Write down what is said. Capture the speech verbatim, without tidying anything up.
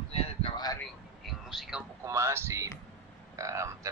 Oportunidad de trabajar en, en música un poco más y um,